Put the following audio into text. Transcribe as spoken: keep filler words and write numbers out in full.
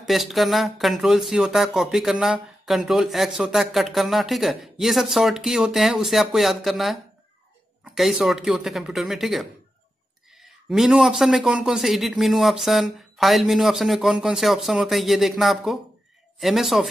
Paste करना, control C होता है कॉपी करना, कंट्रोल एक्स होता है कट करना, ठीक है। ये सब शॉर्ट की होते हैं, उसे आपको याद करना है। कई शॉर्ट की होते हैं कंप्यूटर में, ठीक है। मीनू ऑप्शन में कौन कौन से, edit menu option, file menu option में कौन कौन से ऑप्शन होते हैं ये देखना आपको। M S office.